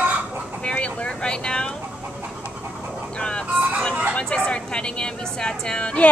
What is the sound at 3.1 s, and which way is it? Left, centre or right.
Chicken, centre.